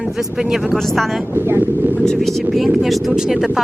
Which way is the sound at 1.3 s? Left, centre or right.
Right.